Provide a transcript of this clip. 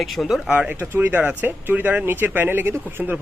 সুন্দর। আর একটা চুড়িদার আছে, চুড়িদারের নিচের প্যানেলে কিন্তু খুব সুন্দর।